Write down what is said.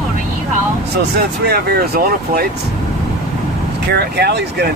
On a U-Haul. So since we have Arizona plates, Callie's going to